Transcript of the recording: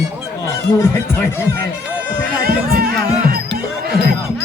Ngu rai toi rai. Tina jing sing la.